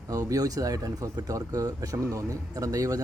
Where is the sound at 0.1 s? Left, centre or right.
Right.